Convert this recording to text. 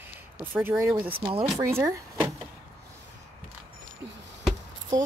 Refrigerator with a small little freezer. Full